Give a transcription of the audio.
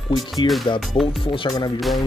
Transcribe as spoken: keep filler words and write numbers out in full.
Quick here that both phones are gonna be running.